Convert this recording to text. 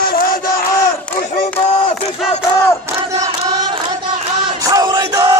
هذا عار، الحومة في خطر، هذا عار هذا عار. حوريضة.